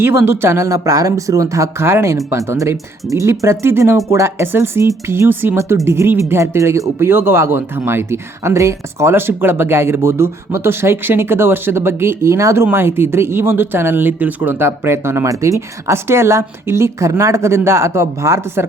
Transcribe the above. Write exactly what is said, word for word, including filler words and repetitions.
ಈ ಒಂದು ಚಾನಲ್ನ ಪ್ರಾರಂಭಿಸಿರುವಂತಹ ಕಾರಣ ಏನಪ್ಪ ಅಂತಂದರೆ, ಇಲ್ಲಿ ಪ್ರತಿದಿನವೂ ಕೂಡ S L C, P U C ಮತ್ತು ಡಿಗ್ರಿ ವಿದ್ಯಾರ್ಥಿಗಳಿಗೆ ಉಪಯೋಗವಾಗುವಂತಹ ಮಾಹಿತಿ, ಅಂದರೆ ಸ್ಕಾಲರ್ಶಿಪ್ಗಳ ಬಗ್ಗೆ ಆಗಿರ್ಬೋದು ಮತ್ತು ಶೈಕ್ಷಣಿಕದ ವರ್ಷದ ಬಗ್ಗೆ ಏನಾದರೂ ಮಾಹಿತಿ ಇದ್ದರೆ ಈ ಒಂದು ಚಾನಲ್ನಲ್ಲಿ ತಿಳಿಸ್ಕೊಡುವಂತಹ ಪ್ರಯತ್ನವನ್ನು ಮಾಡ್ತೀವಿ. ಅಷ್ಟೇ ಅಲ್ಲ, ಇಲ್ಲಿ ಕರ್ನಾಟಕದಿಂದ ಅಥವಾ ಭಾರತ ಸರ್ಕಾರ.